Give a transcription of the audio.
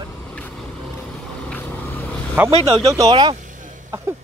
Không biết đường vô chùa đâu.